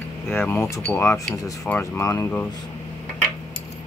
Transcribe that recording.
They have multiple options as far as mounting goes.